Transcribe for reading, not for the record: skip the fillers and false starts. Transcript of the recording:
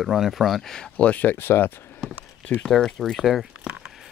Running front. Let's check the sides. 2 stairs, 3 stairs.